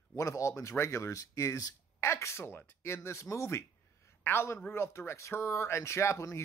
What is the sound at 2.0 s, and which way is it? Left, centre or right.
Speech, left.